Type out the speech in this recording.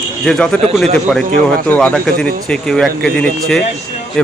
যে যতটুকু নিতে পারে, কেউ হয়তো আধা কেজি নিচ্ছে, কেউ 1 কেজি নিচ্ছে।